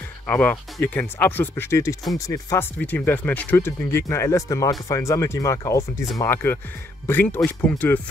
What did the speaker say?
Aber ihr kennt's, Abschuss bestätigt, funktioniert fast wie Team Deathmatch, tötet den Gegner, er lässt eine Marke fallen, sammelt die Marke auf und diese Marke bringt euch Punkte.